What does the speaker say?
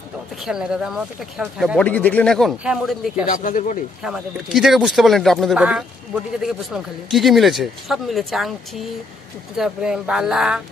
অত খেয়াল নেই দাদা, আমার অতটা খেয়াল থাকে। বডি কি দেখলেন এখন? হ্যাঁ, বডি দেখে আসলাম। আপনাদের বডি? হ্যাঁ, আমাদের বডি। কি থেকে বুঝতে পারলেন এটা আপনাদের বডি? বডিটা দেখে বুঝলাম খালি। কি কি মিলেছে? সব মিলেছে, আংটি, তারপরে বালা।